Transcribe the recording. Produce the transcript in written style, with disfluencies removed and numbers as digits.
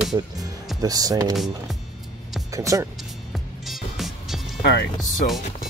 With it the same concern. All right, so